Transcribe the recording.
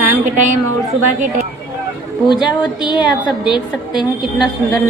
शाम के टाइम और सुबह के टाइम पूजा होती है। आप सब देख सकते हैं कितना सुंदर।